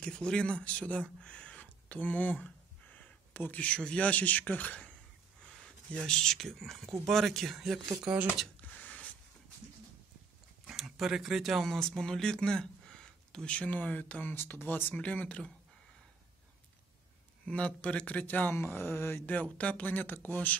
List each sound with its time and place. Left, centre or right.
0.0 s speech: centre
1.6 s a sound: left
3.6 s speech: centre
5.4 s a sound: centre
5.9 s speech: centre
8.5 s a sound: left
10.7 s speech: centre; by 14.3 s left
14.3 s speech: left
15.0 s speech: left
17.5 s speech: centre; by 19.2 s left
19.2 s speech: left